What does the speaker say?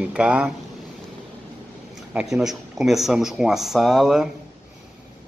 Cá. Aqui nós começamos com a sala.